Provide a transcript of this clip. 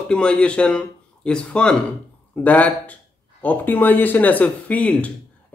Optimization is fun that optimization as a field